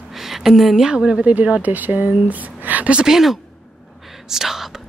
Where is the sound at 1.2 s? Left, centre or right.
Right.